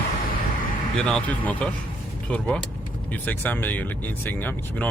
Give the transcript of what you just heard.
1600 motor, turbo, 180 beygirlik Insignia'm 2010.